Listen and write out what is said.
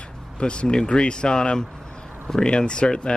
Put some new grease on them, reinsert that.